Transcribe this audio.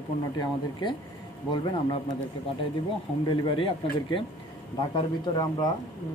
পণ্যটি আমাদেরকে বলবেন, আমরা আপনাদেরকে পাঠিয়ে দিব। হোম ডেলিভারি আপনাদেরকে ঢাকার ভিতরে আমরা।